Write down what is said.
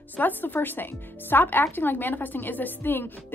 So that's the first thing. Stop acting like manifesting is this thing.